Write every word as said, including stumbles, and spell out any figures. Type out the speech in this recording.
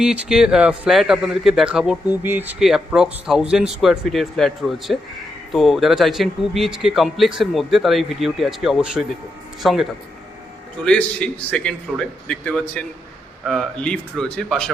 BHK flat আপনাদেরকে দেখাবো। Two B H K approx thousand square ফিটের ফ্ল্যাট রয়েছে। তো যারা চাইছেন টু বিএইচকে কমপ্লেক্সের মধ্যে, তারা এই ভিডিওটি আজকে অবশ্যই দেখুন, সঙ্গে থাকুন। চলে এসেছি সেকেন্ড ফ্লোরে, দেখতে পাচ্ছেন লিফট রয়েছে পাশাপাশি।